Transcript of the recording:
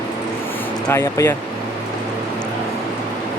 Kaya pa yan.